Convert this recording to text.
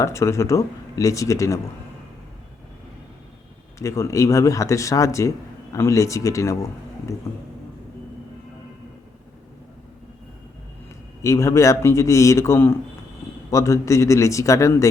ছোটো ছোটো লেচি কেটে নেব। দেখুন, এইভাবে হাতের সাহায্যে আমি লেচি কেটে নেব। দেখুন, এইভাবে আপনি যদি এইরকম পদ্ধতিতে যদি লেচি কাটেন।